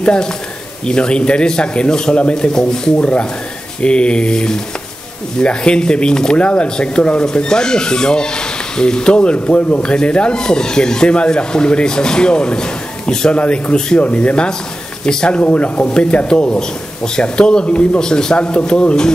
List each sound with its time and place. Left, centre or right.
0.0 s a man's voice: centre
15.4 s a man's voice: left